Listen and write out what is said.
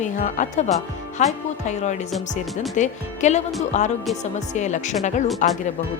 ಅಥವಾ ಹೈಪೋಥೈರಾಯ್ಡಿಸಂ ಸೇರಿದಂತೆ ಕೆಲವೊಂದು ಆರೋಗ್ಯ ಸಮಸ್ಯೆಯ ಲಕ್ಷಣಗಳು ಆಗಿರಬಹುದು.